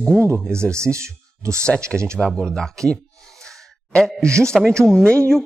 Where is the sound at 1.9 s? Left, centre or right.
Centre.